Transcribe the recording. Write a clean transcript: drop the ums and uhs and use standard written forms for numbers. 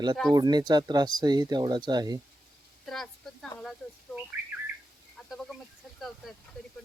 त्याला तोडणीचा त्रासही तेवढाच आहे. त्रास पण चांगलाच असतो. आता बघा, मच्छर चावतात तरी पण.